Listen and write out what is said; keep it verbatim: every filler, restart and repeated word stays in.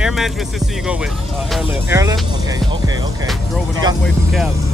Air management system you go with? Uh, Airlift. Airlift? Okay, okay, okay. Drove it all the way from Cali.